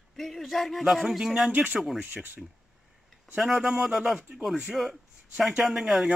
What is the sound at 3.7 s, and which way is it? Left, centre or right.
Speech, centre.